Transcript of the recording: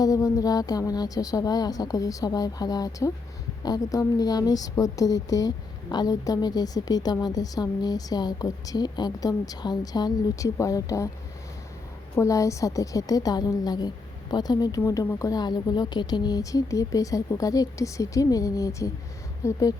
Hello বন্ধুরা, কেমন আছো সবাই? আশা করি সবাই ভালো আছো। একদম নিরামিষ পদ্ধতিতে আলুর দমের রেসিপি তোমাদের সামনে শেয়ার করছি। একদম ঝাল ঝাল লুচি পরোটা পোলাওয়ের সাথে খেতে দারুণ লাগে। প্রথমে ডুমো ডুমো করে আলুগুলো কেটে নিয়েছি, দিয়ে প্রেসার কুকারে একটি সিটি মেরে নিয়েছি। অল্প।